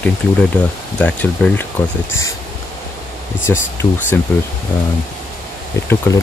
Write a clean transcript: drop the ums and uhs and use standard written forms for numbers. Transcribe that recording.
Included the actual build because it's just too simple. It took a little.